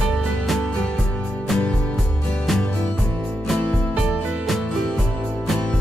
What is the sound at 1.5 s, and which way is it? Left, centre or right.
Music, centre.